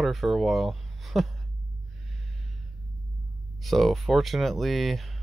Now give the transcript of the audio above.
For a while. So fortunately,